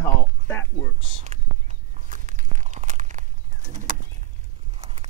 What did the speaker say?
How that works.